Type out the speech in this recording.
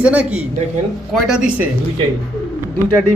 নাকি? দেখেন। কয়টা দিছে? দুইটাই। দুইটা ডিম।